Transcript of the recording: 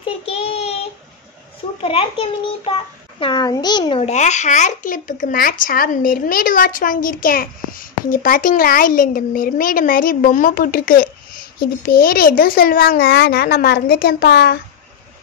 இருக்கே, சூப்பராக இருக்கே மினிப்பா. நான் வந்து என்னோட ஹேர் கிளிப்புக்கு மேட்சாக மெர்மேடு வாட்ச் வாங்கியிருக்கேன். இங்கே பார்த்தீங்களா, இல்லை இந்த மெர்மேடு மாதிரி பொம்மை போட்டிருக்கு. இது பேர் ஏதோ சொல்லுவாங்க, ஆனால் நான் மறந்துட்டேன்ப்பா.